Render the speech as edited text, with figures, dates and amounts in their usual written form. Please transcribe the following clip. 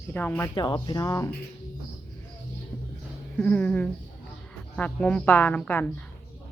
พี่น้องมาจอบพี่น้อง หักงมปลานำกัน